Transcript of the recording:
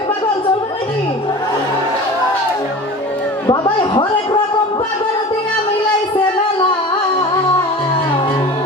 পাগল চলবে নাকি? বাবাই হরেক রকম পাগল দিয়া মিলাইছে মেলা।